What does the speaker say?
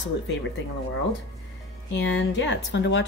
Absolute favorite thing in the world. And yeah, it's fun to watch.